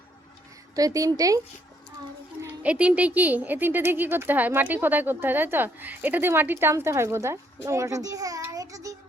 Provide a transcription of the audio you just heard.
তো এই তিনটেই কি, এই তিনটে দিয়ে কি করতে হয়? মাটি খোদাই করতে হয়, তাই তো? এটা দিয়ে মাটি টানতে হয় বোধহয় নোংরাটা। এটা দিয়ে, হ্যাঁ, আর এটা দিয়ে।